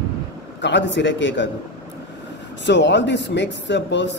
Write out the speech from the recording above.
காது சரியாக கேட்காது. So all this makes the person.